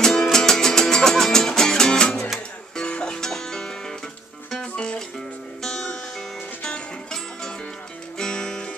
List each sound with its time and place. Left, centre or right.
0.0 s music: centre